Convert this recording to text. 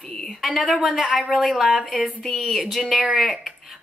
Another one that I really love is the generic